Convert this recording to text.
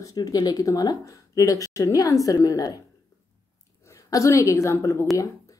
Substitute केलं की तुम्हाला रिडक्शननी आन्सर मिळणार आहे. अजून एक एक्झाम्पल बघूया.